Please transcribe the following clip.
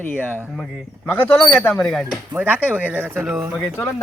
मग माका चलोवंक येता मरे गाडी. मग दाखय बघ जरा चलो. मग चलोन.